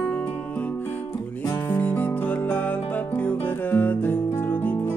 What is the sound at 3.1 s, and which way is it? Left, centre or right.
Guitar, centre.